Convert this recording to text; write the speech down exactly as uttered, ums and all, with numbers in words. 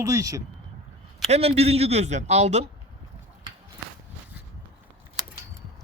Olduğu için. Hemen birinci gözden aldım.